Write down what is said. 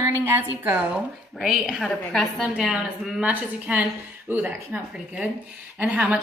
Learning as you go, right? How to press them down as much as you can. Ooh, that came out pretty good. And how much